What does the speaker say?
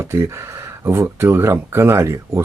В телеграм-каналі.